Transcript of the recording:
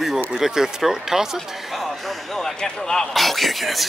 Would you like to throw it, toss it? Oh, throw it. No, I can't throw that one. Oh, okay, that's